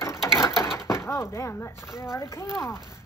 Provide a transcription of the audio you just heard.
Oh, damn, that screw already came off.